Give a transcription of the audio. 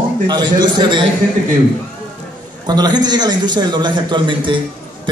A la industria de... Hay gente que... Cuando la gente llega a la industria del doblaje actualmente,